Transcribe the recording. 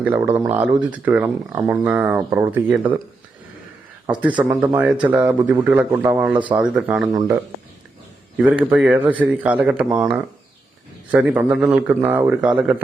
അവിടെ നമ്മൾ ആലോചിച്ചിട്ട് വേണം നമ്മൾ പ്രവർത്തിക്കേണ്ടത്. അസ്ഥി സംബന്ധമായ ചില ബുദ്ധിമുട്ടുകളൊക്കെ ഉണ്ടാവാനുള്ള സാധ്യത കാണുന്നുണ്ട്. ഇവർക്കിപ്പോൾ ഏഴര ശനി കാലഘട്ടമാണ്. ശനി 12 നിൽക്കുന്ന ഒരു കാലഘട്ടം.